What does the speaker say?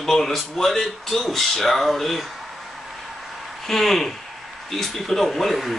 Bonus, what it do, shawty? These people don't want it.